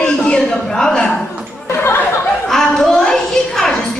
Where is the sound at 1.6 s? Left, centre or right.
Left.